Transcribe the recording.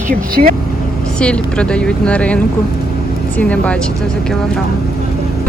Сіль продають на ринку. Ціни бачите за кілограм.